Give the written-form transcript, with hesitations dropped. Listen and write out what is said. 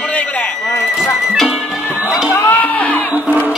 これでいくで。